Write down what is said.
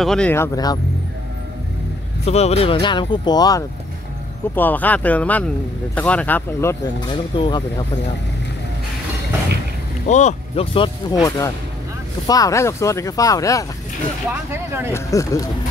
คนนี้ครับ สวัสดีครับ โชเฟอร์วันนี้มางานนำครูปอ ครูปอมาค่าเติมน้ำมันสะก้อนนะครับ รถในลุงตู่ครับ สวัสดีครับ คนนี้ครับ โอ้ ยกสดโหดเลย คือฟ้าวแท้ ยกสดนี่คือฟ้าวแท้ ขวางใช่ไหมเดี๋ยวนี้